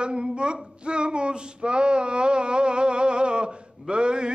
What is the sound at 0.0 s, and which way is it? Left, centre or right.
Female singing, right.